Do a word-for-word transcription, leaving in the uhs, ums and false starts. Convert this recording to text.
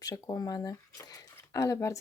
Przekłamane, ale bardzo.